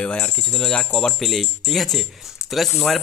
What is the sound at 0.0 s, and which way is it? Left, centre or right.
Speech, left.